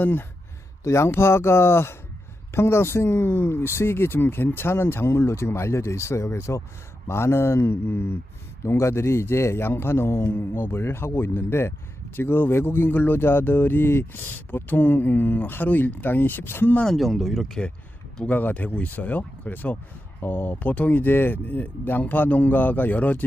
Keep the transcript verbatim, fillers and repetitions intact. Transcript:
또 양파가 평당 수익, 수익이 좀 괜찮은 작물로 지금 알려져 있어요. 그래서 많은 음, 농가들이 이제 양파 농업을 하고 있는데, 지금 외국인 근로자들이 보통 음, 하루 일당이 십삼만 원 정도 이렇게 부과가 되고 있어요. 그래서 어, 보통 이제 양파 농가가 여러 집